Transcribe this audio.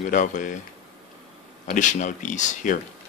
You would have a additional piece here.